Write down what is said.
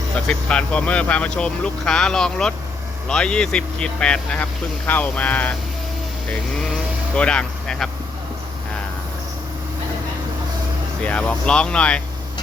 ศักดิ์สิทธิ์ทรานส์ฟอร์เมอร์พามาชมลูกค้าลองรถ 120-8 นะครับเพิ่งเข้ามา ถึงโกดังนะครับ เสียบอกลองหน่อย